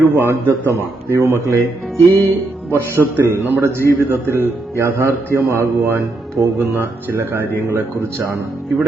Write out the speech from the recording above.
വാഗ്ദത്തമാണ്. ദൈവമക്കളെ, ഈ വർഷത്തിൽ നമ്മുടെ ജീവിതത്തിൽ യാഥാർത്ഥ്യമാകുവാൻ പോകുന്ന ചില കാര്യങ്ങളെക്കുറിച്ചാണ് ഇവിടെ.